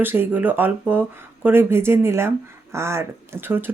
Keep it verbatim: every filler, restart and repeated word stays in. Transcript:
সেইগুলো অল্প করে ভেজে নিলাম। আর ছোটো ছোটো।